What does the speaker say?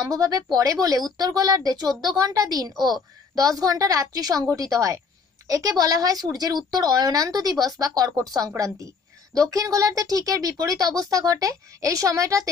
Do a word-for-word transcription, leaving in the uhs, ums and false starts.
লম্বভাবে পড়ে বলে উত্তর গোলার্ধে চোদ্দ ঘন্টা দিন ও দশ ঘন্টা রাত্রি সংঘটিত হয়। একে বলা হয় সূর্যের উত্তর অয়নান্ত দিবস বা কর্কট সংক্রান্তি। দক্ষিণ গোলার্ধে ঠিক এর বিপরীত অবস্থা ঘটে। এই সময়টাতে।